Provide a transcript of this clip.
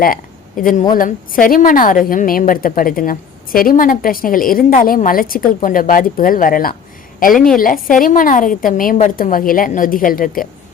இதன் மூலம் செரிமான ஆரோக்கியம் மேம்படுத்தப்படுதுங்க. செரிமான பிரச்சனைகள் இருந்தாலே மலச்சிக்கல் போன்ற பாதிப்புகள் வரலாம். இளநீர்ல செரிமான ஆரோக்கியத்தை மேம்படுத்தும் வகையில நொதிகள் இருக்கு.